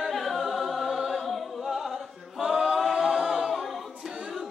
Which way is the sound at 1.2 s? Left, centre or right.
Centre.